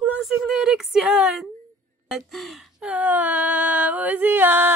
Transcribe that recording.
Klaseng lyrics yan? Ah, Uzi.